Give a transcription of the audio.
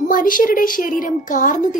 മനുഷ്യരുടെ ശരീരം കാർന്നു.